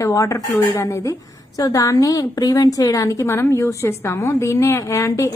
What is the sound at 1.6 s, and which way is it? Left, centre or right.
A woman's voice, left.